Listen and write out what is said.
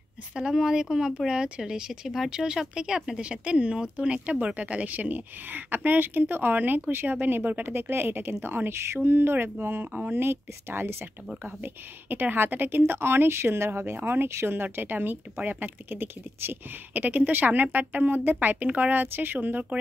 আসসালামু আলাইকুম আপুরা, চলে এসেছি ভার্চুয়াল শপ থেকে আপনাদের সাথে নতুন একটা বোরকা কালেকশন নিয়ে। আপনারা কিন্তু অনেক খুশি হবেন এই বোরকাটা দেখলে। এটা কিন্তু অনেক সুন্দর এবং অনেক স্টাইলিশ একটা বোরকা হবে। এটার হাতাটা কিন্তু অনেক সুন্দর হবে, অনেক সুন্দর, যেটা আমি একটু পরে আপনাদেরকে দেখিয়ে দিচ্ছি। এটা কিন্তু সামনের পাটটার মধ্যে পাইপিং করা আছে সুন্দর করে।